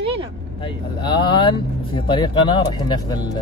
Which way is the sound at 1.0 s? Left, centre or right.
Centre.